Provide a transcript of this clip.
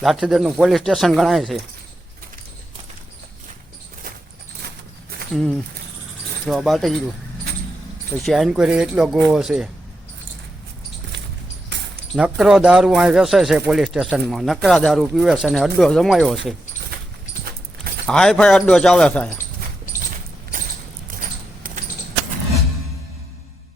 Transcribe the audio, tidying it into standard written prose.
લાઠીદડનું police station ગણાય છે. જો આ બાટલીયું, પછી આઈન એટલો ગોવો છે. નકરો દારૂ અહીં વેચે છે પોલીસ સ્ટેશનમાં, નકરા દારૂ પીવે છે અને અડ્ડો જમાયો છે. હાઈ ફાઈ અડ્ડો ચાલે છે.